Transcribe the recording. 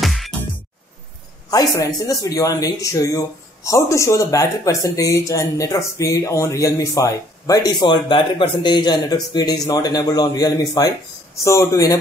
Hi friends, in this video I am going to show you how to show the battery percentage and network speed on Realme 5. By default, battery percentage and network speed is not enabled on Realme 5. So to enable